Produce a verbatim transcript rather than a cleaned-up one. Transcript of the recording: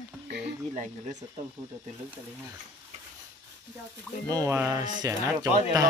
Mua xẻ nát chỗ ta.